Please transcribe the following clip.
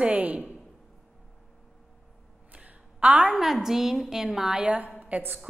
They? Are Nadine and Maya at school?